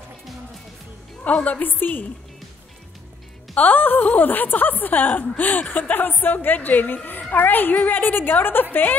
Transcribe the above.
Oh, let me see. Oh, that's awesome. That was so good, Jamie. All right, you ready to go to the fair?